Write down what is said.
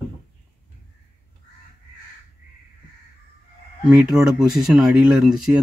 மீட்டரோட position அடியில் இருந்துச்சு.